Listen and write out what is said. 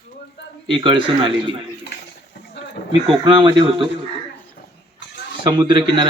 एक अडचण आलेली. मी कोकणामध्ये होतो. समुद्रकिनारा.